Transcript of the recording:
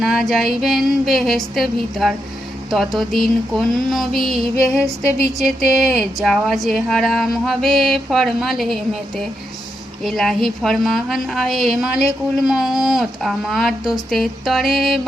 না যাইবেন বেহেশতে ভিতর, ততদিন কোন নবী বেহেশতে বিচেতে যাওয়া যে হারাম হবে ফরমালে মেতে। এলাহি ফরমান আয়ে মালেকুল মউত, আমার দোস্তের তরে।